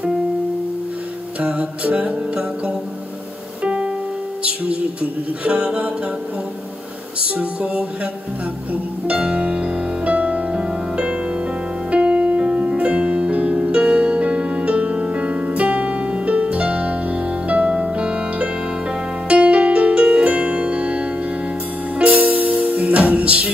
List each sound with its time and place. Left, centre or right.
1.4 s music: right
4.4 s speech: right
5.4 s a capella: right
7.2 s music: right